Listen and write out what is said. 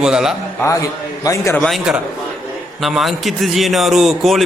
ಬೋದಲ್ಲ ಹಾಗೆ ಭಯಂಕರ ಭಯಂಕರ. ನಮ್ಮ ಅಂಕಿತ್ ಜೀನವರು ಕೋಳಿ.